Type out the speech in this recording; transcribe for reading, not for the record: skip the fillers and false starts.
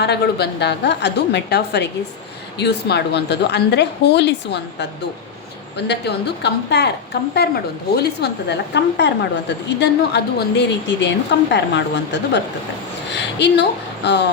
ವಿಚಾರಗಳು ಬಂದಾಗ ಅದು ಮೆಟಾಫರಿಗೆ ಯೂಸ್ ಮಾಡುವಂಥದ್ದು. ಅಂದರೆ ಹೋಲಿಸುವಂಥದ್ದು, ಒಂದಕ್ಕೆ ಒಂದು ಕಂಪೇರ್ ಮಾಡುವಂಥದ್ದು, ಹೋಲಿಸುವಂಥದ್ದಲ್ಲ, ಕಂಪೇರ್ ಮಾಡುವಂಥದ್ದು. ಇದನ್ನು ಅದು ಒಂದೇ ರೀತಿ ಇದೆ ಎಂದು ಕಂಪೇರ್ ಮಾಡುವಂಥದ್ದು ಬರ್ತದೆ. ಇನ್ನು.